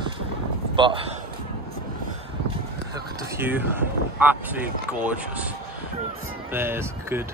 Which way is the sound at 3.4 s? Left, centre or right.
Centre.